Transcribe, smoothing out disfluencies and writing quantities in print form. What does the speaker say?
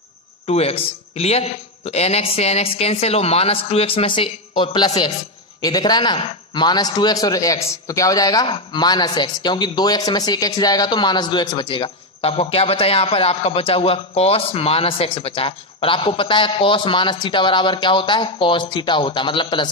2x, clear. तो N x से N x cancel हो, माइनस 2x में से और प्लस एक्स, ये दिख रहा है ना, माइनस 2x और एक्स, तो क्या हो जाएगा माइनस एक्स, क्योंकि 2x में से एक एक्स जाएगा तो माइनस 2x बचेगा। तो आपको क्या बचा यहाँ पर, आपका बचा हुआ cos minus x बचा है। और आपको पता है cos minus theta बराबर क्या होता है, कॉस थीटा होता है, मतलब प्लस।